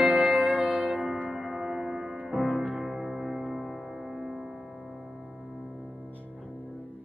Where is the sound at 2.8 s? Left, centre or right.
Centre.